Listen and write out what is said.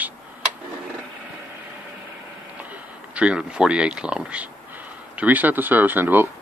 348 kilometers. To reset the service interval,